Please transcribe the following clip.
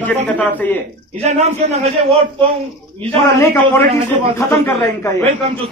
BJP का तरफ से ये पूरा लेह का पॉलिटिक्स को खत्म कर रहा है इनका ये।